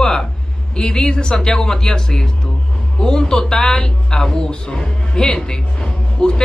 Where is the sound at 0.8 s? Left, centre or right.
Left.